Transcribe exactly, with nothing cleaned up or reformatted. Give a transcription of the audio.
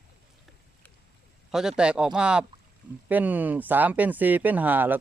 เขาจะแตกออกมา เป็นสามเป็นสี่เป็นห้าแล้ว